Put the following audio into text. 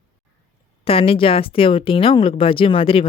தண்ணி ஜாஸ்தியாக ஊற்றிங்கன்னா உங்களுக்கு பஜ்ஜி மாதிரி.